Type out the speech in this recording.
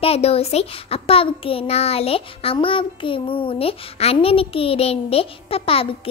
தோசை, அப்பாவுக்கு 4, அம்மாவுக்கு 3, அண்ணனுக்கு 2, பாப்பாவுக்கு.